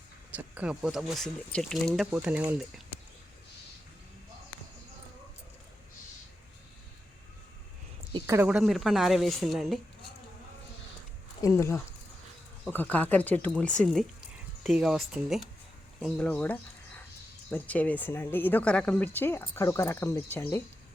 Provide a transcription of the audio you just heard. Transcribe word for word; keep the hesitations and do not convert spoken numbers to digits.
చక్కగా పూత పోసింది, చెట్టు నిండా పూతనే ఉంది. ఇక్కడ కూడా మిరప నారే వేసిందండి. ఇందులో ఒక కాకర చెట్టు మొలిసింది, తీగ వస్తుంది. ఇందులో కూడా మిర్చి వేసినండి. ఇదొక రకం మిర్చి, అక్కడ ఒక రకం మిర్చి అండి.